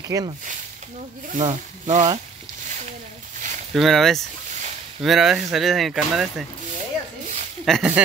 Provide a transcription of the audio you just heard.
¿Qué no? No, no, ¿ah? Primera vez. Primera vez que salís en el canal este. Y ella sí.